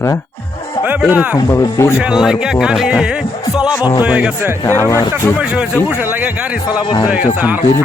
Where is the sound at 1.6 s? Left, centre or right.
Left.